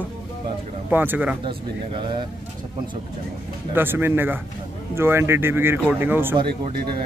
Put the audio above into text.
5 ग्राम। 5 ग्राम। 10 महीने का है, 5695। 10 महीने का जो NDDB की रिकॉर्डिंग है उसमें। रिकॉर्डेड।